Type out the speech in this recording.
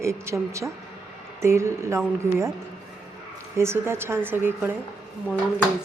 1 चमचा तेल लावून घेऊयात. हे सुद्धा छान सगळीकडे मळून घ्यायचं.